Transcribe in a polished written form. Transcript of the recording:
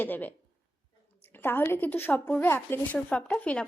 দেবে, তাহলে কিন্তু সম্পূর্ণ অ্যাপ্লিকেশন ফর্মটা ফিল আপ।